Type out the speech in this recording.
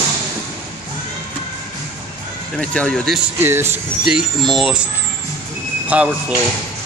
Let me tell you, this is the most powerful.